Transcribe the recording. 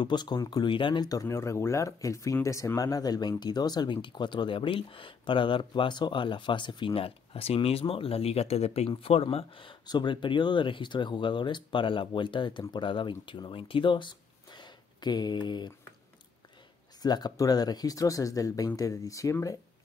Grupos concluirán el torneo regular el fin de semana del 22 al 24 de abril para dar paso a la fase final. Asimismo, la Liga TDP informa sobre el periodo de registro de jugadores para la vuelta de temporada 21-22, que la captura de registros es del 20 de diciembre.